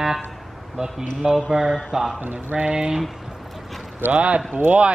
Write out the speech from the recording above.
Looking over, soften the reins. Good boy.